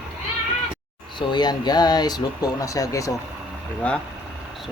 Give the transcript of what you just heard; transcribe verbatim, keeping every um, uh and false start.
So yan guys, luto na siya guys oh. Di ba?